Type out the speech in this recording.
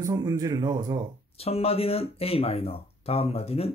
음지를 넣어서 첫 마디는 A 마이너, 다음 마디는